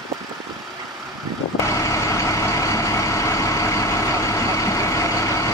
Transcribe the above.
(no speech)